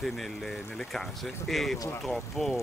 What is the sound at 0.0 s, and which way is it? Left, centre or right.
Speech, centre.